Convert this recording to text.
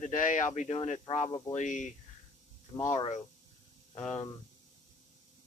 Today. I'll be doing it probably tomorrow.